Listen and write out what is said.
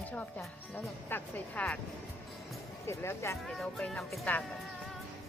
ชอบจ้ะ แล้วเราตักใส่ถาด เสร็จแล้วจ้ะ เดี๋ยวเราไปนำไปตากกัน